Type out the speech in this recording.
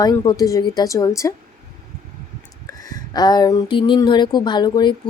Drawing প্রতিযোগিতা চলছে। আর 3 দিন ধরে খুব ভালো করেই।